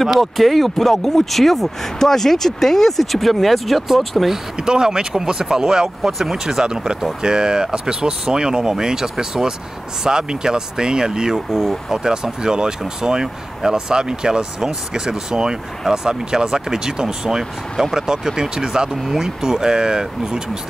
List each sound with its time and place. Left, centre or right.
0.0 s speech: centre
4.6 s speech: right